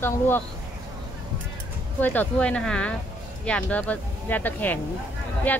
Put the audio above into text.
ต้องลวก ถ้วยต่อถ้วยนะคะ ย่านตะแข็ง ย่าน